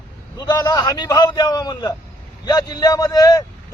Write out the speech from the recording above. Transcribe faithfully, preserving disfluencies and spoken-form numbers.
दुधाला हमी भाव द्यावा म्हणलं. या जिल्ह्यामध्ये.